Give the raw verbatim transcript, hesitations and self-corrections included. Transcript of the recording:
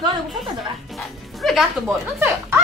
Questa dov'è? Eh, lui è gatto boy, non so.